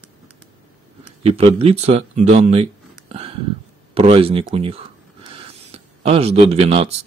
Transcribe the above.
И продлится данный праздник у них аж до 12.